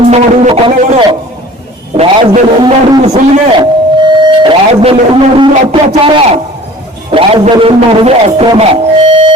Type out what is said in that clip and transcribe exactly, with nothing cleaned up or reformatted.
ನೋಡಿದ್ರು ಕೊಲೆಗಳು, ರಾಜ್ಯದಲ್ಲಿ ಎಲ್ಲಿ ನೋಡಿದ್ರು ಸುಲಿಗೆ, ರಾಜ್ಯದಲ್ಲಿ ಎಲ್ಲಿ ನೋಡಿದ್ರು ಅತ್ಯಾಚಾರ, ರಾಜ್ಯದಲ್ಲಿ ಎಲ್ಲಿ ನೋಡಿದ್ರು ಅಕ್ರಮ.